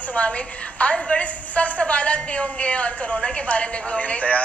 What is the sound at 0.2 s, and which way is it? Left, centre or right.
Speech, left.